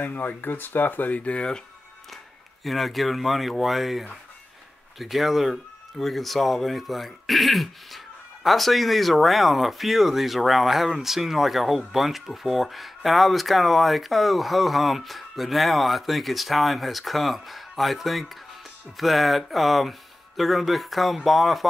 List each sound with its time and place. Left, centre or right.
0.0 s speech: left
2.6 s speech: centre